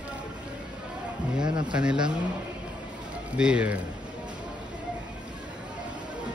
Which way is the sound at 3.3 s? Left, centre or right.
Centre.